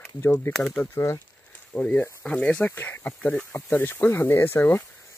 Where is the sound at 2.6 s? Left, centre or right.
Left.